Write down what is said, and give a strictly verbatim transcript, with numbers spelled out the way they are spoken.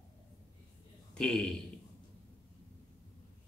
ที่